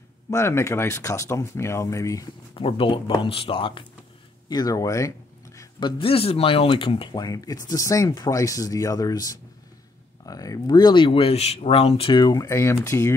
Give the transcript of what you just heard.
But I'd make a nice custom, you know, maybe, or build it bone stock. Either way. But this is my only complaint. It's the same price as the others. I really wish Round 2 AMT.